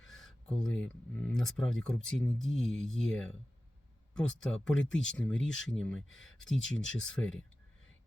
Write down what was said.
Коли насправді корупційні дії є просто політичними рішеннями в тій чи іншій сфері.